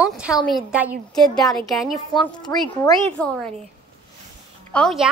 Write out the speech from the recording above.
Don't tell me that you did that again. You flunked 3 grades already. Oh yeah?